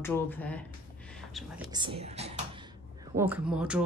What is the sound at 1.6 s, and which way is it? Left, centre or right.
Speech, centre.